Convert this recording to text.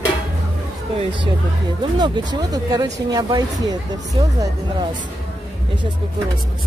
Что еще тут есть? Ну, много чего тут, короче, не обойти это все за один раз. Я сейчас кукурузку.